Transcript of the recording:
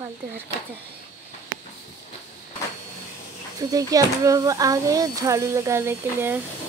फालतू हरकत है। तो देखिए अब हम आ गए हैं झाड़ू लगाने के लिए।